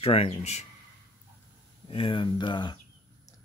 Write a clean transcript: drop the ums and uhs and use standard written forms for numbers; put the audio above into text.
Strange. And